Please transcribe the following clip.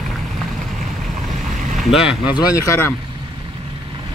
Да, название Харам.